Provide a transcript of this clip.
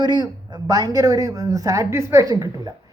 ഭയങ്കര ഒരു സാറ്റിസ്ഫാക്ഷൻ കിട്ടില്ല.